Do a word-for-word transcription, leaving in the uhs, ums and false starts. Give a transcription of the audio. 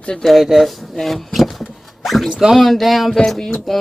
Today, Destiny. You going down, baby, you going.